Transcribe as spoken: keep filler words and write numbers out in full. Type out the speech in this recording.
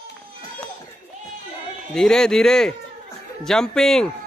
धीरे धीरे जंपिंग।